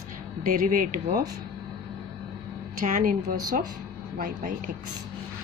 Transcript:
Derivative of tan inverse of y by x.